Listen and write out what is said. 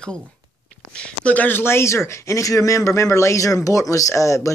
Cool. Look, there's Laser, and if you remember Laser and Borton was